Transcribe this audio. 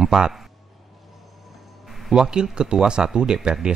4. Wakil Ketua 1 DPRD